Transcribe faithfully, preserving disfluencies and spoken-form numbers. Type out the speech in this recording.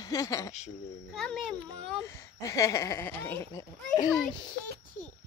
Actually, Come here, Mom. I heard Kiki.